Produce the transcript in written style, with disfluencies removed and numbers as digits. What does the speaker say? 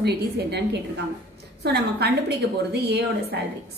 Possibilities என்னன்னு கேட்டிருக்காங்க. So நம்ம கண்டுபிடிக்க போகிறது ஏயோட சேலரி.